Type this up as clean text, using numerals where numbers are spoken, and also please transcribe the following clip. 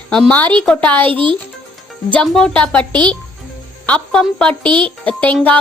ಮಾರಿಕೊಟಾಯಿ, ಜಂಬೋಟಪಟ್ಟಿ, ಅಪ್ಪಂಪಟ್ಟಿ, ತೆಂಗಾ.